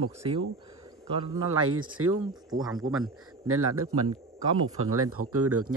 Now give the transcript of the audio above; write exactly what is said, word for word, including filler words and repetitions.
Một xíu, có nó lay xíu vũ họng của mình, nên là đất mình có một phần lên thổ cư được nha.